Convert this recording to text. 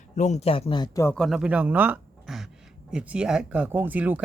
ลงจากหน้าจอก่อนเนาะพี่น้องเนาะ FC ก็คงสิรู้